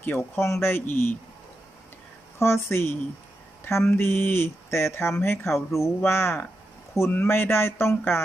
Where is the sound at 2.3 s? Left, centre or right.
Left.